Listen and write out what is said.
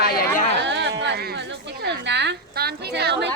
ยาย่า เออก่อนลูกคิดถึงนะ ตอนที่ ไม่ใช่ว่าไม่